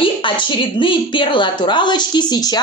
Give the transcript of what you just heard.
И очередные перлы от Уралочки сейчас.